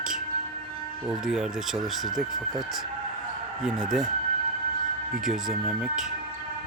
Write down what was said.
Olduğu yerde çalıştırdık fakat yine de bir gözlemlemek.